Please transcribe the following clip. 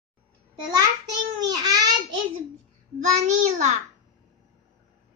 The last thing we add is vanilla.